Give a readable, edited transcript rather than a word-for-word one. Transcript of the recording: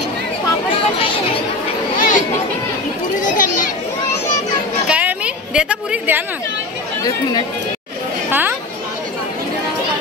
काय मी देता पुरी द्या ना. एक मिनिट. हा.